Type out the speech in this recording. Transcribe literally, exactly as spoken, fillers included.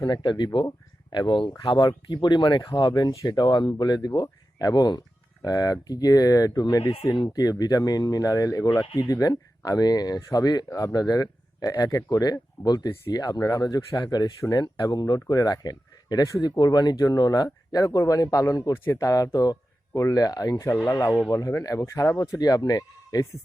একটা দিব এবং খাবার কি পরিমাণে খাওয়াবেন সেটাও আমি বলে দিব এবং কী কী একটু মেডিসিন, কি ভিটামিন, মিনারেল এগুলা কি দিবেন আমি সবই আপনাদের এক এক করে বলতেছি। আপনারা মনোযোগ সহকারে শুনেন এবং নোট করে রাখেন। এটা শুধু কোরবানির জন্য না, যারা কোরবানি পালন করছে তারা তো করলে ইনশাল্লাহ লাভবান হবেন এবং সারা বছরই আপনি এই।